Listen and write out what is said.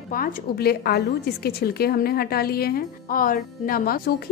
5 उबले आलू जिसके छिलके हमने हटा लिए हैं और नमक, सूखी।